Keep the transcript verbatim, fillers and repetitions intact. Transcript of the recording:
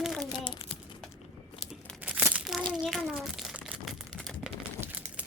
건데 나는 얘가 나왔어.